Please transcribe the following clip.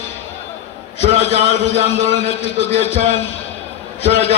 স্বৈরাচার বিরোধী আন্দোলনের নেতৃত্ব দিয়েছেন। স্বৈরাচার।